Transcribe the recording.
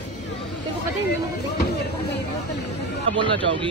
तेरे को पता है इन दोनों को देख के मेरे को मेरी और तनवीर। क्या बोलना चाहोगी?